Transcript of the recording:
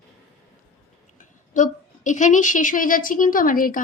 তো এখানেই শেষ হয়ে যাচ্ছে কিন্তু আমাদের।